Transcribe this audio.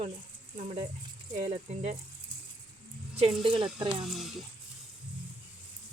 നമ്മുടെ ഏലത്തിന്റെ ചെണ്ടുകൾ എത്രയാണെന്ന് നോക്കി.